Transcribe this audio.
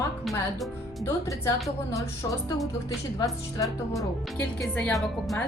Меду до 30.06.2024 року. Кількість заявок обмежена.